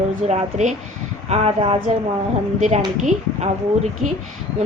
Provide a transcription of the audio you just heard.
రోజు రాత్రి ఆ రాజ మందిరానికి, ఆ ఊరికి.